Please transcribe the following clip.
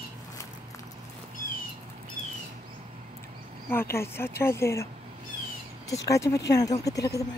Alright guys, talk to you guys later. Subscribe to my channel. Don't forget to look at my